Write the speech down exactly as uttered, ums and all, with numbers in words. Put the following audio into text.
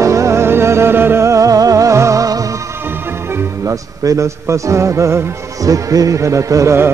Las penas pasadas se quedan atrás.